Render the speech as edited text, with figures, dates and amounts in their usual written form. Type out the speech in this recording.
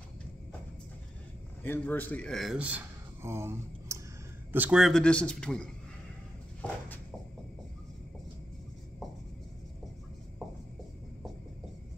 Inversely as the square of the distance between them.